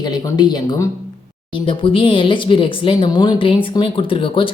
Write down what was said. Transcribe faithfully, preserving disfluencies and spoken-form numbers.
கொண்டு இயங்கும். இந்த புதிய எல்ஹெச்பி ரெக்ஸில் இந்த மூணு ட்ரெயின்ஸ்க்குமே கொடுத்துருக்க கோச்.